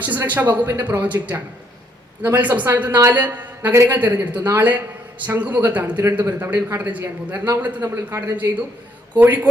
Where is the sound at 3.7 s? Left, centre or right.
Right.